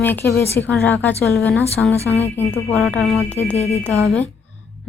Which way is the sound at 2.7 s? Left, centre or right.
Centre.